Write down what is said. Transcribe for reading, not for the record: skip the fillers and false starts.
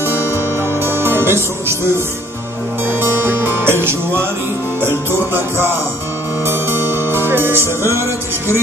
Me son stüf, el Giovanni el turna a cà. Se vöret scriv.